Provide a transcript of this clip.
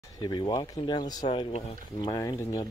You be walking down the sidewalk, minding your